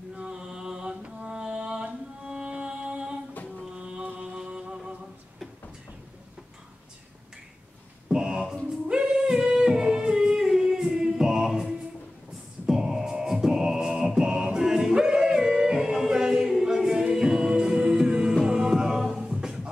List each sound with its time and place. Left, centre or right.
0.1 s mantra: right
1.0 s music: right
8.1 s music: centre
8.6 s singing: right
11.1 s choir: centre
12.6 s music: centre
14.6 s singing: centre
17.1 s music: centre